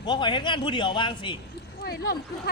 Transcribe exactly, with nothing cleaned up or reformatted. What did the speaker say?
ผัวข่อยเฮ็ดงานผู้เดียววางสิ โอ้ยล่มคือ